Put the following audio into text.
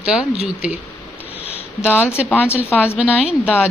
जूते। दाल से 5 अल्फाज बनाएं।